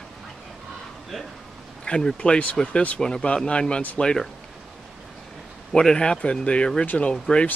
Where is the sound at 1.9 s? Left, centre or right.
Centre.